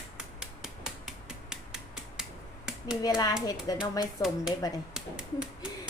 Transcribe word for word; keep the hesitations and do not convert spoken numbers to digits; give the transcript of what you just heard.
มีเวลาเฮ็ดแต่หน่อไม้ส้มได้บัดนี้